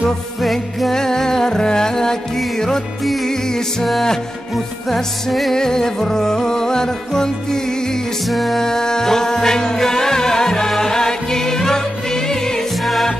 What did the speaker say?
Το φεγγαράκι ρώτησα που θα σε βρω αρχοντίσα. Το φεγγαράκι ρώτησα.